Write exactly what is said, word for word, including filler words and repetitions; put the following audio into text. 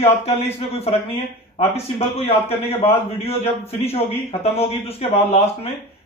याद कर लें, इसमें कोई फर्क नहीं है। आप इस सिंबल को याद करने के बाद वीडियो जब फिनिश होगी, खत्म होगी, तो उसके बाद लास्ट में।